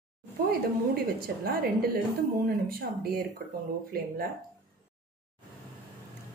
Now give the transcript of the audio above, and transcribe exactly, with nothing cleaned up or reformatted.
இப்போது இதை மூடி வச்சிடலாம். ரெண்டுலேருந்து மூணு நிமிஷம் அப்படியே இருக்கட்டும் லோ ஃப்ளேமில்.